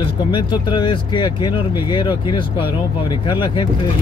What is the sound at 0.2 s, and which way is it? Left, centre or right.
Speech, centre.